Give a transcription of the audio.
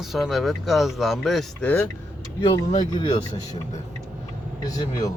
Sonra evet gazlan besle, yoluna giriyorsun şimdi. Bizim yolumuz.